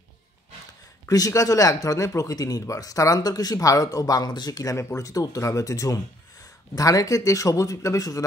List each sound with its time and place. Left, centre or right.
1.0 s speech: left
3.5 s speech: left
4.7 s speech: left